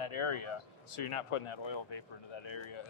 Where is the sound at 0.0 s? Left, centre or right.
Left.